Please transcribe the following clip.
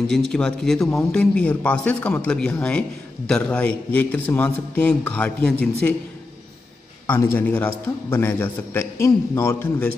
Range की बात की जाए तो माउंटेन भी है, और पासेस का मतलब यहाँ है दर्राए, ये एक तरह से मान सकते हैं घाटियाँ जिनसे आने जाने का रास्ता बनाया जा सकता है। In northern.